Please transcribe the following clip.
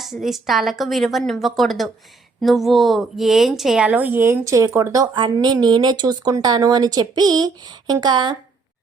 ఇష్టాలకు విలువనివ్వకూడదు. నువ్వు ఏం చేయాలో ఏం చేయకూడదో అన్నీ నేనే చూసుకుంటాను అని చెప్పి ఇంకా.